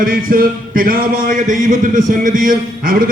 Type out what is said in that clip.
പിതാവായ ദൈവത്തിന്റെ സന്നിധിയിൽ അവിടുത്തെ.